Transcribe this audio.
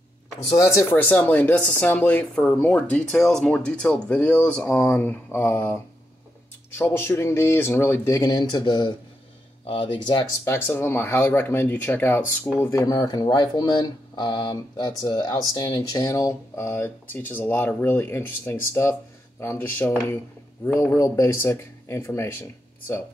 So that's it for assembly and disassembly. For more details, more detailed videos on troubleshooting these and really digging into the exact specs of them, I highly recommend you check out School of the American Rifleman. That's an outstanding channel. It teaches a lot of really interesting stuff, but I'm just showing you real, real basic information. So.